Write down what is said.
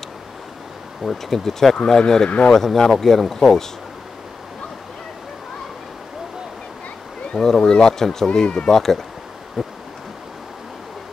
Where it can detect magnetic north, and that'll get them close. A little reluctant to leave the bucket.